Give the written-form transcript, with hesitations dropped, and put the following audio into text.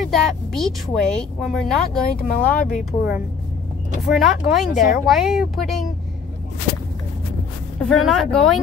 That beachway when we're not going to Mahabalipuram? If we're not going there, why are you putting... If we're not going